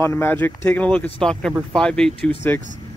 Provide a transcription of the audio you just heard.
Honda Magic, taking a look at stock number 5826.